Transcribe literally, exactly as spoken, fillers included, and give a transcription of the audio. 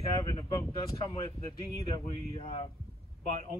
Have in the boat does come with the dinghy that we uh, bought.